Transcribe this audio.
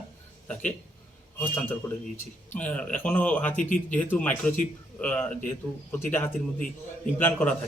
তাকে হস্তান্তর করে দিয়েছি। এখনও হাতিটির যেহেতু মাইক্রোচিপ, যেহেতু প্রতিটা হাতির মধ্যেই ইমপ্লান্ট করা থাকে।